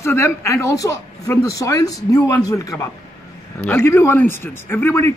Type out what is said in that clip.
Them, and also from the soils, new ones will come up. Yeah. I'll give you one instance. Everybody